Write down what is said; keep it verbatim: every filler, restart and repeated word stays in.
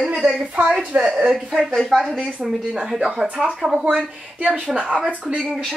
Wenn mir der gefällt, äh, gefällt, werde ich weiterlesen und mir den halt auch als Hardcover holen. Die habe ich von einer Arbeitskollegin geschenkt.